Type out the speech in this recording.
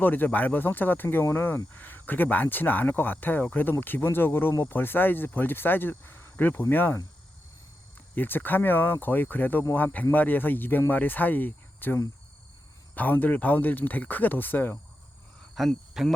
말벌이죠. 말벌 성체 같은 경우는 그렇게 많지는 않을 것 같아요. 그래도 뭐 기본적으로 뭐 벌 사이즈, 벌집 사이즈를 보면 예측하면 거의 그래도 뭐 한 100마리에서 200마리 사이 좀 바운드를 좀 되게 크게 뒀어요. 한 100마리.